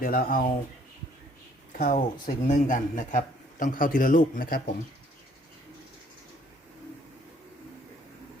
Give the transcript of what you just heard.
เดี๋ยวเราเอา เข้าซึ้งนึ่งกันนะครับ ต้องเข้าทีละลูกนะครับผม